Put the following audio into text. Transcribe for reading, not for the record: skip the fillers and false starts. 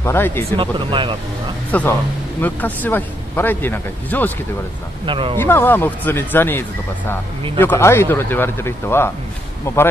バラエティということで。スマップの前はってことな。そうそう。昔はバラエティなんか非常識と言われてた。なるほど。今はもう普通にジャニーズとかさ、みんなよくアイドルと言われてる人は、もうバラ